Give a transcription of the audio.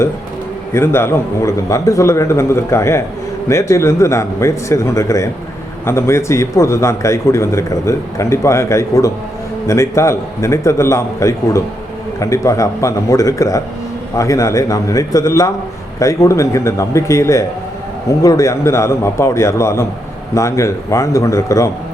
இருந்தாலும் உங்களுக்கு நன்றி சொல்ல வேண்டும் என்பதற்காக நேற்றையிலிருந்து நான் முயற்சி செய்து கொண்டிருக்கிறேன். அந்த முயற்சி இப்பொழுது தான் கைகூடி வந்திருக்கிறது. கண்டிப்பாக கைகூடும். நினைத்தால் நினைத்ததெல்லாம் கைகூடும். கண்டிப்பாக அப்பா நம்மோடு இருக்கிறார். ஆகினாலே நாம் நினைத்ததெல்லாம் கைகூடும் என்கின்ற நம்பிக்கையிலே உங்களுடைய அன்பினாலும் அப்பாவுடைய அருளாலும் நாங்கள் வாழ்ந்து கொண்டிருக்கிறோம்.